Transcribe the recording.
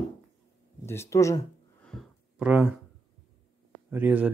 Здесь тоже прорезали.